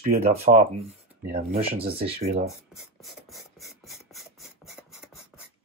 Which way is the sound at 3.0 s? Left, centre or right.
Centre.